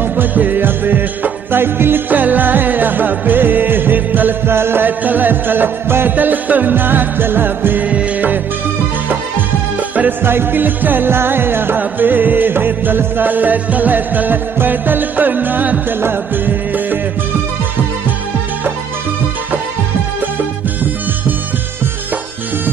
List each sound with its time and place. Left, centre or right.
0.0 s music: right
4.5 s music: right
4.8 s music: right
6.1 s music: right
6.7 s music: right
7.8 s music: right
10.2 s music: right
16.0 s music: right